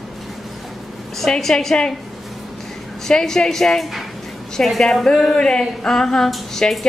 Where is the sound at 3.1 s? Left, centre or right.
Centre.